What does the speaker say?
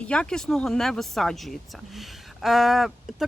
Якісного не висаджується.